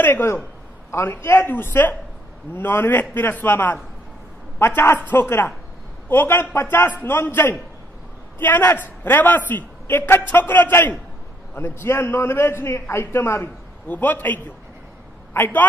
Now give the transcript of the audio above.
ગયો અને એ દિવસે નોનવેજ પીરસવામાં આવી. 50 છોકરા, 49 નોન જૈન, ત્યાંના જ રહેવાસી, એક જ છોકરો જૈન. અને જ્યાં નોનવેજની આઈટમ આવી, ઊભો થઈ ગયો. I don't.